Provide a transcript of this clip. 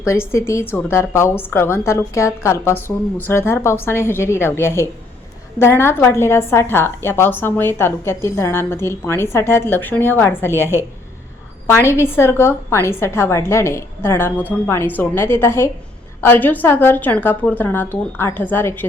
परिस्थिती. जोरदार पाऊस. कळवण तालुक्यात कालपासून मुसळधार पावसाने हजेरी लावली आहे. धरणात वाढलेला साठा. या पावसामुळे तालुक्यातील धरणांमधील पाणीसाठ्यात लक्षणीय वाढ झाली आहे. पाणी विसर्ग, पाणीसाठा वाढल्याने धरणांमधून पाणी सोडण्यात येत आहे. अर्जुन सागर चणकापूर धरणातून 8100.